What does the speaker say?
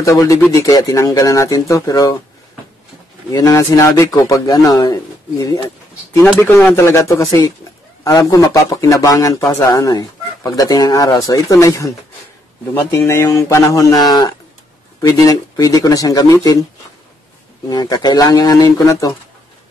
Portable DVD, kaya tinanggal na natin to. Pero yun na nga sinabi ko, pag ano, tinabi ko naman talaga to kasi alam ko mapapakinabangan pa sa ano eh, pagdating ng araw. So ito na yun. Dumating na yung panahon na pwede ko na siyang gamitin. Kakailanganin ko na to.